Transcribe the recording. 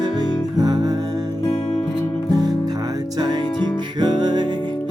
ธอยิ่งห่าง ถ้าใจที่เคย